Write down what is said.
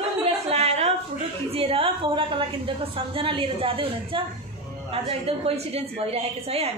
Dress लाएर photo खिचेर पोखरा कला केन्द्रको सम्झना लिएर जाँदै हुनुहुन्छ। आज एकदम कोइन्सिडेन्स भइरहेको छ है।